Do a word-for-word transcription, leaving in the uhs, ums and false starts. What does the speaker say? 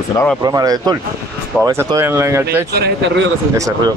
Solucionaron el problema del eyector. Pues a veces estoy en, en el techo. Este ruido que se Ese ruido.